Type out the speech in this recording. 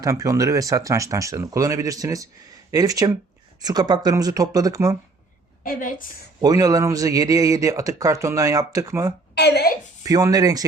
Piyonları ve satranç taşlarını kullanabilirsiniz. Elifçim, su kapaklarımızı topladık mı? Evet. Oyun alanımızı 7'ye 7 atık kartondan yaptık mı? Evet. Piyon ne renk?